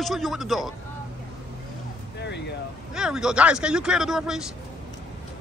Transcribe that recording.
Shoot you with the dog. There we go. There we go. Guys, can you clear the door, please?